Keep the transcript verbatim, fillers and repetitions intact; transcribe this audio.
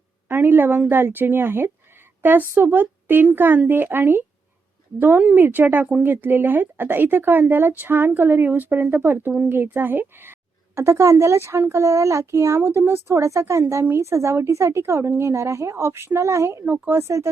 आणि लवंग दालचिनी आहेत. त्याचसोबत तीन कांदे आणि दोन मिरच्या टाकून घेतलेल्या आहेत. आता इथे कांद्याला छान कलर येऊसपर्यंत परतवून घ्यायचा आहे. आता कांद्याला छान कलर आला की यामधूनच थोडासा कांदा मी सजावटीसाठी काढून घेणार आहे. ऑप्शनल आहे, नको असेल तर.